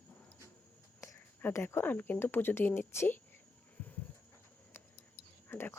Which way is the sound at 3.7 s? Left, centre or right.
Left.